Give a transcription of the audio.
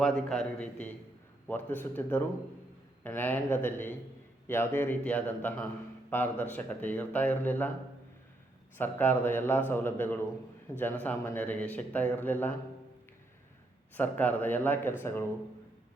ಸರ್ವಾಧಿಕಾರಿ ರೀತಿ ವರ್ತಿಸುತ್ತಿದ್ದರು. ನ್ಯಾಯಾಂಗದಲ್ಲಿ ಯಾವುದೇ ರೀತಿಯಾದಂತಹ ಪಾರದರ್ಶಕತೆ ಇರ್ತಾ ಇರಲಿಲ್ಲ. ಸರ್ಕಾರದ ಎಲ್ಲ ಸೌಲಭ್ಯಗಳು ಜನಸಾಮಾನ್ಯರಿಗೆ ಸಿಗ್ತಾ ಇರಲಿಲ್ಲ. ಸರ್ಕಾರದ ಎಲ್ಲ ಕೆಲಸಗಳು.